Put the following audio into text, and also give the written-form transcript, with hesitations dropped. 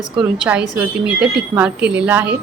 करून 40वरती मी इथे tick mark केलेला आहे.